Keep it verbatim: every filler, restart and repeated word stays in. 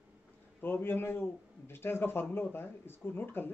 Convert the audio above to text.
तो अभी हमने जो डिस्टेंस का फार्मूला बताया, इसको नोट कर लें।